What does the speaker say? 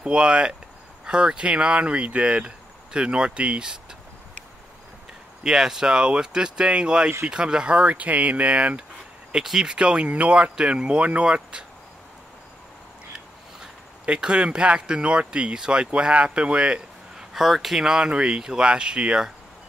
What Hurricane Henri did to the Northeast. Yeah, so if this thing like becomes a hurricane and it keeps going north and more north, it could impact the Northeast, like what happened with Hurricane Henri last year.